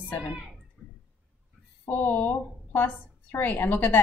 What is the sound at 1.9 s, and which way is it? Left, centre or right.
A woman's voice, left.